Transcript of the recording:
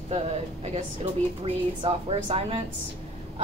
I guess it'll be 3 software assignments.